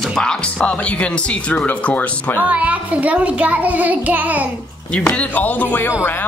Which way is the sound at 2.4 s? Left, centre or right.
Centre.